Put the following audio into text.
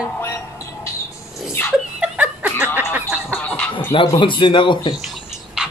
Na-bounce din ako eh.